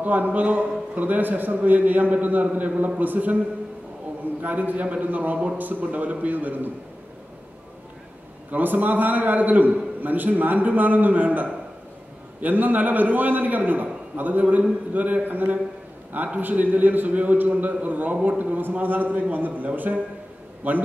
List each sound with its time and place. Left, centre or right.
0.0 s a man's voice: right
4.4 s a man's voice: right
8.5 s a man's voice: right